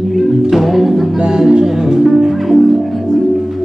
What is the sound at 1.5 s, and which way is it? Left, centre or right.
Music, centre.